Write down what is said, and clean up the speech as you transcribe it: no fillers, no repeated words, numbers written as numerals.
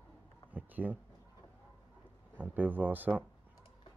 Ok, on peut voir ça.